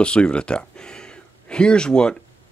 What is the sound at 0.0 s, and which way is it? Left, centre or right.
Speech, centre.